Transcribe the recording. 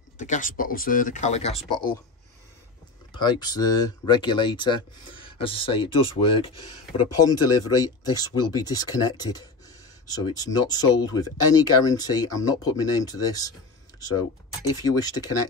The gas bottle's there, the Calor gas bottle, pipes there, regulator. As I say, it does work, but upon delivery, this will be disconnected. So it's not sold with any guarantee. I'm not putting my name to this. So if you wish to connect